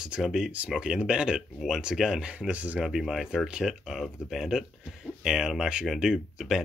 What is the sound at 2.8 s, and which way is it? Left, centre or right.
Speech, centre.